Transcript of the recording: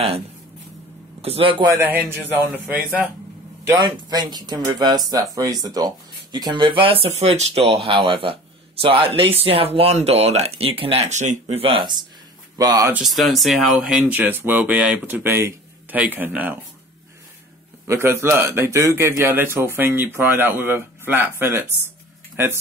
Because look where the hinges are on the freezer. Don't think you can reverse that freezer door. You can reverse the fridge door, however. So at least you have one door that you can actually reverse. But I just don't see how hinges will be able to be taken out. Because look, they do give you a little thing you pry out with a flat Phillips head.